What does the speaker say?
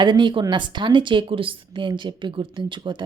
అది నీకు నష్టాన్ని చేకూరుస్తుంది అని చెప్పి గుర్తుంచుకో.